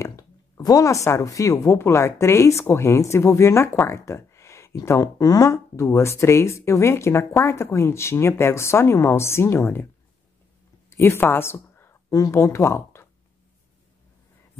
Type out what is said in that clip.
Vou laçar o fio, vou pular 3 correntes e vou vir na quarta. Então, 1, 2, 3, eu venho aqui na quarta correntinha, pego só em uma alcinha, olha, e faço um ponto alto.